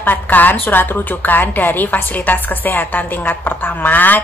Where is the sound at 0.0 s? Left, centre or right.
Left.